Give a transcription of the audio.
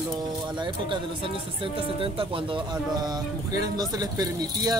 A la época de los años 60, 70, cuando a las mujeres no se les permitía.